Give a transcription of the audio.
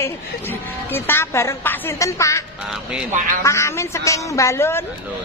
Kita bareng Pak sinten, Pak? Pak Amin. Pak Amin saking Balun.